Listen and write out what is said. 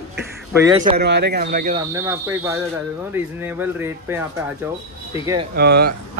भैया शर्मा रहे कैमरा के सामने। मैं आपको एक बात बता देता हूँ, रीजनेबल रेट पे यहाँ पे आ जाओ, ठीक है।